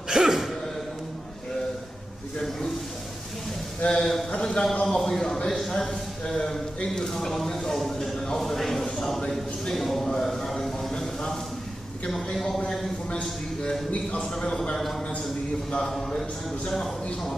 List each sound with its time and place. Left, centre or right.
0.1 s gasp: centre
3.8 s speech: centre
4.8 s speech: centre
9.3 s a sound: centre
12.1 s speech: centre
15.8 s speech: centre